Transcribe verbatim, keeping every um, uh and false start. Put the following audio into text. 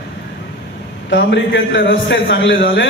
तर अमेरिकेतले रस्ते चांगले झाले.